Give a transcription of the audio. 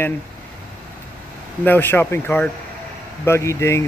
No shopping cart buggy dings.